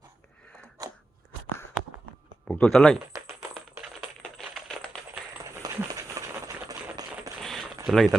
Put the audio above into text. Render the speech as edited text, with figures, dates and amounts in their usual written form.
복돌 딸랑이. 딸랑이.